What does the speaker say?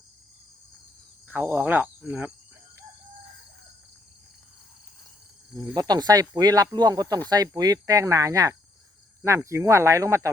เขาออกแล้วนะครับ บ่ต้องใส่ปุ๋ยรับร่วงบ่ต้องใส่ปุ๋ยแต่งหนายาก น้ำขี้งัวไหลลงมาต